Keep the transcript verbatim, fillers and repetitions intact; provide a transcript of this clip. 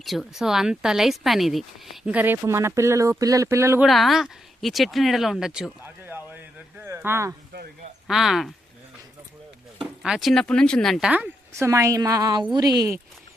So అంత life span ఇది. ఇంకా రేపు మన పిల్లలు పిల్లలు పిల్లలు కూడా ఈ చెట్టు నీడలో ఉండొచ్చు. ఆ, ఆ. ఆ, చిన్నప్పటి నుంచి ఉందంట. సో మా మా ఊరి.